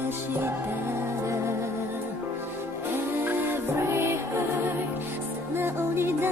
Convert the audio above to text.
したら Every heart 素直に。